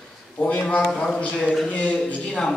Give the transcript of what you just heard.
Poviem vám pravdu, že nie vždy nám